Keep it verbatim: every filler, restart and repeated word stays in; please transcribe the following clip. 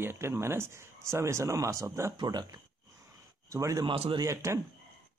Reactant minus summation of mass of the product. So what is the mass of the reactant?